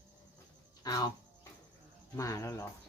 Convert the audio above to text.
เอา มาแล้วเหรอ